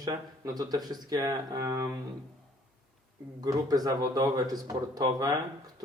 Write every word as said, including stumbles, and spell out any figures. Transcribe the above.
No to te wszystkie um, grupy zawodowe czy sportowe,